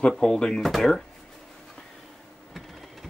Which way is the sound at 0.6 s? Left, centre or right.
Centre.